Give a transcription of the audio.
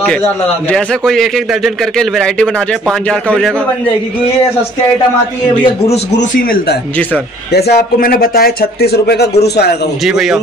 जैसे कोई एक एक दर्जन करके वैरायटी बना जाए 5000 का हो जाएगा, बन जाएगी, क्योंकि ये सस्ती आइटम आती है भैया, गुरुस ही मिलता है। जी सर। जैसे आपको मैंने बताया 36 रुपए का गुरुस आएगा। जी भैया।